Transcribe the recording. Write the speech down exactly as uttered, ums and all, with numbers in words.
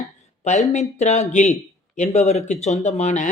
பல்மித்ரா kill என்பவருக்கு சொந்தமான.